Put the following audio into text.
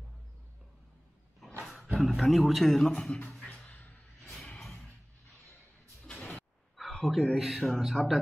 நான் தண்ணி குடிச்சே தீரணும். ஓகே கைஸ், சாப்பிட்டா.